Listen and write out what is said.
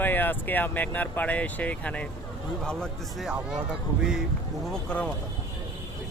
ভাই, আজকে মেঘনার পাড়ে এসে এখানে খুবই ভালো লাগতেছে, আবহাওয়াটা খুবই উপভোগ করার মতো।